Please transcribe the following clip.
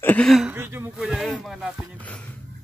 Video mo kuya yun, mga natingin.